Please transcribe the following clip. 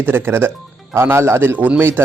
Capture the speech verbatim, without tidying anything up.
செய்திருக்கிறது. ஆனால் அதில் உண்மை.